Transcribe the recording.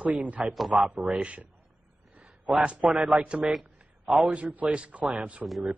Clean type of operation. Last point I'd like to make, always replace clamps when you're